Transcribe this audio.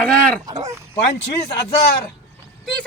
25,000. 30.